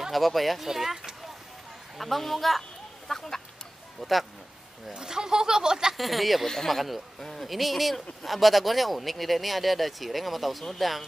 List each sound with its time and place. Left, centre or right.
0.1 s a man's voice: centre
2.0 s a man's voice: centre
3.1 s chicken: centre
4.0 s a man's voice: centre
4.9 s speech: centre
5.9 s a man's voice: centre